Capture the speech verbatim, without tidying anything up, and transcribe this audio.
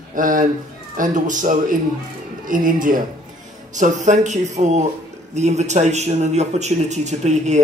And, and also in, in India. So thank you for the invitation and the opportunity to be here.